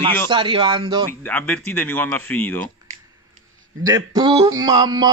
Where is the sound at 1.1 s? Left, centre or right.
Centre.